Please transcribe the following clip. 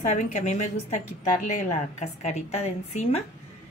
Saben que a mí me gusta quitarle la cascarita de encima.